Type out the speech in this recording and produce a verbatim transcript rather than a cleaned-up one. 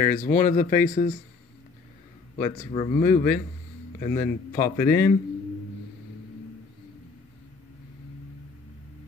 There's one of the faces. Let's remove it and then pop it in.